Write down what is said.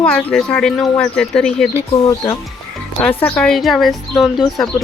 वाजले, 9:30 वाजले तरी हे धुकं होतं. सकाळी ज्यावेळेस 2 दिवसापूर्वी.